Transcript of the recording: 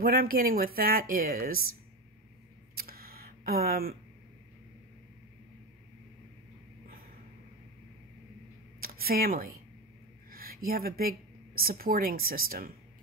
What I'm getting with that is family. You have a big supporting system.